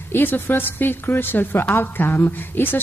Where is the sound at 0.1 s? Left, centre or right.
Left.